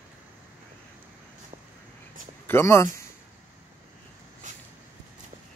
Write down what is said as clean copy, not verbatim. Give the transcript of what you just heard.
Come on.